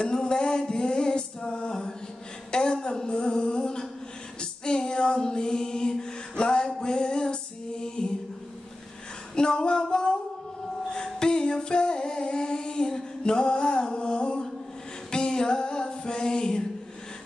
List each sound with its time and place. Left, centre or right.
0.0 s music: centre
2.5 s a sound: left
4.4 s female singing: centre
6.8 s music: centre
9.3 s music: centre
11.1 s a sound: centre
15.0 s music: centre